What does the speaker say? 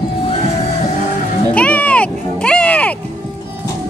Kick! Kick!